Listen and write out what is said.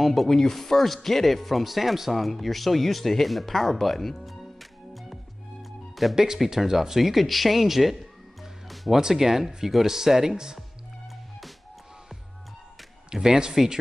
But when you first get it from Samsung, you're so used to hitting the power button that Bixby turns off. So you could change it. Once again, if you go to settings, advanced features.